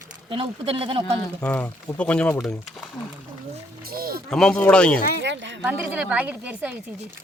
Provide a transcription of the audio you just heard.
ஏன்னா உப்பு தண்ணியில் தானே உட்காந்துருக்கும். ஆ, உப்பு கொஞ்சமாக போட்டுங்க. அம்மா, உப்பு போடாதீங்க. வந்துருச்சுல, பாக்கெட் பெருசாகிடுச்சு இது.